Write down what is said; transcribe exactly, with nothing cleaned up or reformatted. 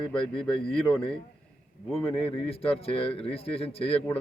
By B by ఈలోని భూమిని register చే registration చేయకూడదు.